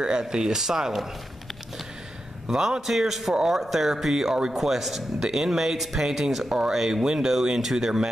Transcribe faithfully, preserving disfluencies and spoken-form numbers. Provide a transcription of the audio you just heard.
At the asylum. Volunteers for art therapy are requested. The inmates' paintings are a window into their